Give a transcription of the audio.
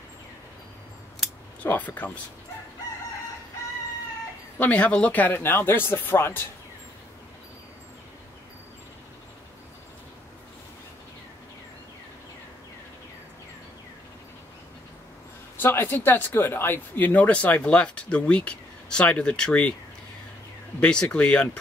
So off it comes. Let me have a look at it now. There's the front. So I think that's good. You notice I've left the weak side of the tree basically